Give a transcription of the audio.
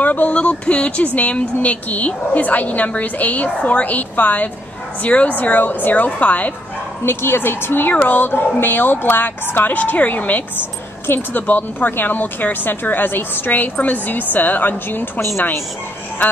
Adorable little pooch is named Nicky. His ID number is A4850005. Nicky is a 2-year-old male black Scottish Terrier mix. Came to the Baldwin Park Animal Care Center as a stray from Azusa on June 29th.